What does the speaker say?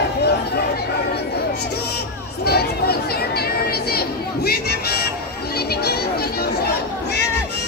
Stop! State-sponsored terrorism! We demand political solution. We demand.